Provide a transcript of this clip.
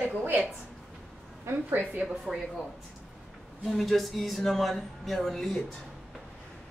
Go wait. Let me pray for you before you go out. Mommy, just easy now, man. Me I run late.